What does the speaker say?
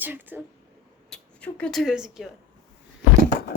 Çıktım. Çok kötü gözüküyor.